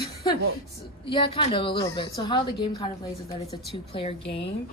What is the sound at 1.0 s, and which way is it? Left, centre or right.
Speech, centre.